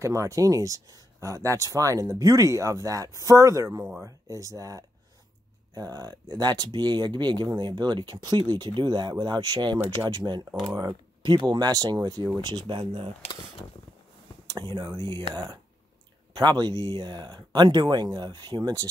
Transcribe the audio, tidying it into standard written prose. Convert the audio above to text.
martinis, that's fine. And the beauty of that, furthermore, is that that to be being given the ability completely to do that without shame or judgment or people messing with you, which has been the, you know, the probably the undoing of human